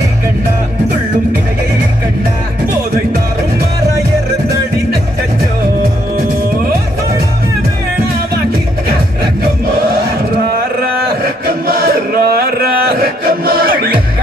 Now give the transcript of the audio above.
கண்டா துள்ளும் இடையை கண்டா போதை தாரும் மாறாயறுத்தடி அச்சச்சோ. ராரா ராரா.